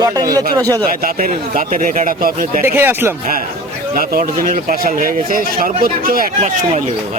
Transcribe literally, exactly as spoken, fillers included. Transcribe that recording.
লটে নিলে চুরাশি হাজার। ভাই, দাঁতের দাঁতের রেখাটা তো আপনি দেখেন। দেখেই আসলাম। হ্যাঁ, দাঁত অরিজিনাল পাশাল হয়ে গেছে, সর্বোচ্চ এক মাস সময় নেবে ভাই।